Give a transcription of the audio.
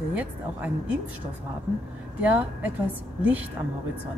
Wir jetzt auch einen Impfstoff haben, der etwas Licht am Horizont